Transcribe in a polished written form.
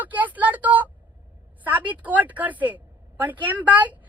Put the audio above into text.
Case લડતો? સાબિત court કરશે. પણ કેમ ભાઈ?